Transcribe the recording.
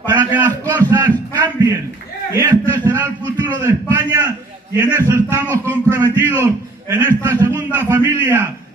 Para que las cosas cambien. Y este será el futuro de España y en eso estamos comprometidos en esta segunda familia.